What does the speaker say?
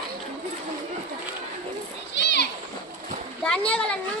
ಧಾನ್ಯಗಳನ್ನು.